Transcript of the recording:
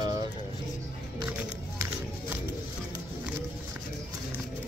Okay.